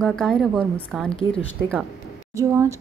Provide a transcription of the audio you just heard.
कायरव और मुस्कान के रिश्ते का, जो आज।